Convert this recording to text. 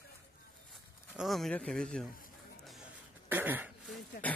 Oh, mirá qué bello.